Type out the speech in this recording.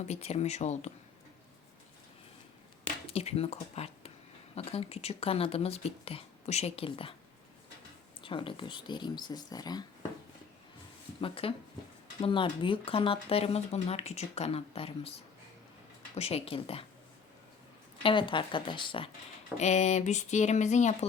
Bitirmiş oldum. İpimi koparttım. Bakın küçük kanadımız bitti. Bu şekilde. Şöyle göstereyim sizlere. Bakın bunlar büyük kanatlarımız, bunlar küçük kanatlarımız. Bu şekilde. Evet arkadaşlar. Büstiyerimizin yapılışı.